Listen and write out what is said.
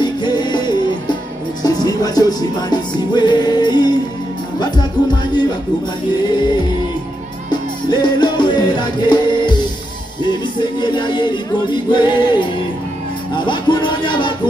Ekitiibwa kyo kimanyisibwe, abatakumanyi bakumanye. Leero weerage, ebisenge bya Yeriko bigwe, abakunoonya.